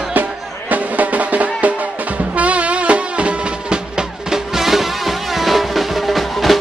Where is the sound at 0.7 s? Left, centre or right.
Right.